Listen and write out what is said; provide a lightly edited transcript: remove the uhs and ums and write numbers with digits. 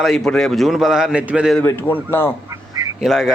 ఇప్పుడు రేపు జూన్ 16 నెత్తి మీద ఏదో పెట్టుకుంటున్నాం ఇలాగ.